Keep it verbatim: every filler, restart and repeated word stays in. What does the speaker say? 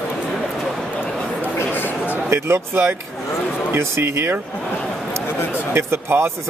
It looks like, you see here, if the pass is